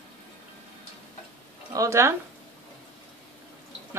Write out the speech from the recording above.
All done?